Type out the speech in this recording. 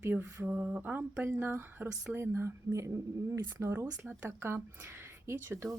Напівампельна рослина, міцноросла така і чудово.